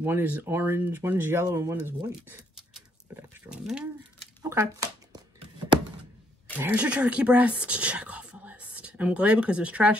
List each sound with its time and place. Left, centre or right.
0.0 s speech: centre
2.2 s a sound: centre
6.5 s speech: centre